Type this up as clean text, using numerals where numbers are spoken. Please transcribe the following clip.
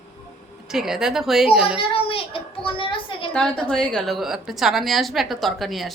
ঠিক আছে, তাহলে তো হয়েই গেল। 15 সেকেন্ড। তাহলে তো হয়ে গেল, একটা চানা নিয়ে আসবে, একটা তরকা নিয়ে আসবে।